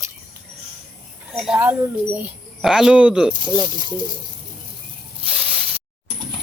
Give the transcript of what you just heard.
আলু লই। আলু।